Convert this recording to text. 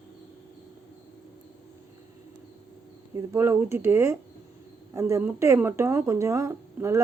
இது போல் ஊற்றிட்டு அந்த முட்டையை மட்டும் கொஞ்சம் நல்லா.